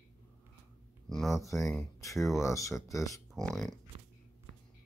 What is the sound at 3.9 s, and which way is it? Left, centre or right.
Biting, right.